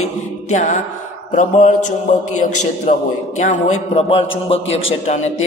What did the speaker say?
ત્યાં પ્રબળ ચુંબકીય ક્ષેત્ર હોય. ક્યાં હોય? પ્રબળ ચુંબકીય ક્ષેત્ર. અને તે